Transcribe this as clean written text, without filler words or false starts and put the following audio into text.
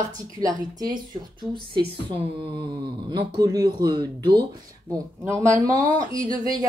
Particularité, surtout, c'est son encolure d'eau. Bon, normalement, il devait y